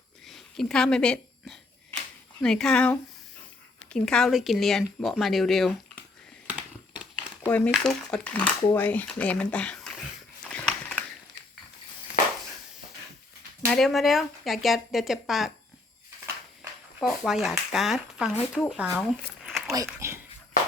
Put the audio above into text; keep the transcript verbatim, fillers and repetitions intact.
กินข้าวไหมเบส เหนื่อยข้าว กินข้าวหรือกินเรียน บอกมาเร็วๆ กล้วยไม่สุกอดกินกล้วยแหลมันตา มาเร็วมาเร็ว อยากแกเดี๋ยวเจ็บปาก เพราะว่าอยากการ์ดฟังไม่ถูกเอาโอ้ย